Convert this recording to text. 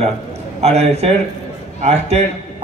Agradecer a Esther.